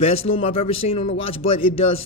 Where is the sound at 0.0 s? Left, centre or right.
Left.